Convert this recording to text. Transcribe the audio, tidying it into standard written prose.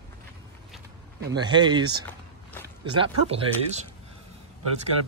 And the haze is not purple haze, but it's gonna